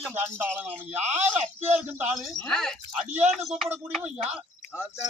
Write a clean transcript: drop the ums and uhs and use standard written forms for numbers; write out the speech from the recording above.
சண்டாளன் அவன் யாரு? அப்பயே இருக்கின்ற ஆளு அடியேன்னு கூப்பிடக்கூடியவன் யார்?